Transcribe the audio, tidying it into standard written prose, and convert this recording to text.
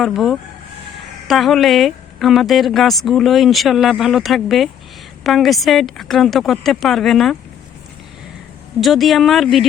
করব, তাহলে আমাদের গাছগুলো ইনশাল্লাহ ভালো থাকবে, ফাঙ্গিসাইড আক্রান্ত করতে পারবে না। যদি আমার ভিডিও।